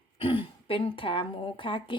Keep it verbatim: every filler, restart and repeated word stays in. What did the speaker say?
เป็นขาหมูคากิ